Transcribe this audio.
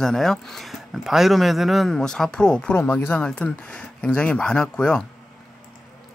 잖아요. 바이로메드는 뭐 4% 5%막 이상 하여튼 굉장히 많았고요.